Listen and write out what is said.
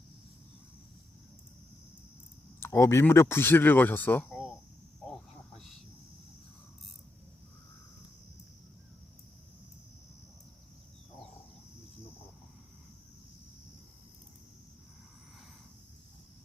민물에 부시리를 거셨어. 팔 아파, 씨. 이거 존나 팔 아파.